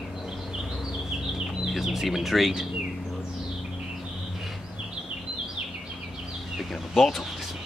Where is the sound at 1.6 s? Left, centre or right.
Centre.